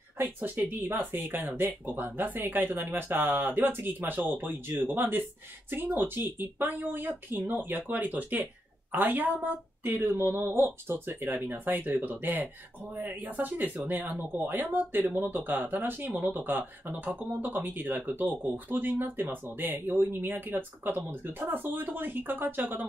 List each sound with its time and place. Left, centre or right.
0.2 s speech: right